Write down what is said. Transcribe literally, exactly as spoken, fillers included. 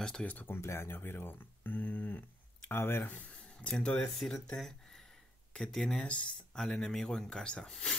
Esto y es tu cumpleaños, Virgo. Mm, a ver, siento decirte que tienes al enemigo en casa.